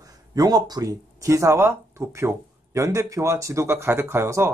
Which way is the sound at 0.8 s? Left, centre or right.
Right.